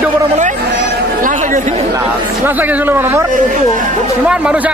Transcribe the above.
বনাবলৈ লাজ লাগে, লাজ লাগে চলে মানুহৰ। ইমান মানুহ।